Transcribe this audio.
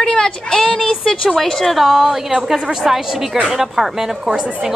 Pretty much any situation at all, you know, because of her size, she'd be great in an apartment, of course, a single.